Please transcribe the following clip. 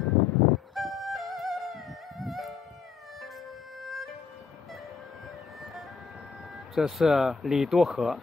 这是李渡河。